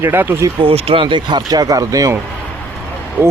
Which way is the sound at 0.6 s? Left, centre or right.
Right.